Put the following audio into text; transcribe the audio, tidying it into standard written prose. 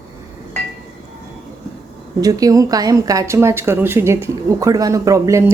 જો કે હું કાયમ કાચમાં જ કરું છું, જેથી ઉખડવાનો પ્રોબ્લેમ.